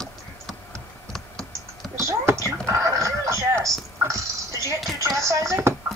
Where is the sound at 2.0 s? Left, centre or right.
Right.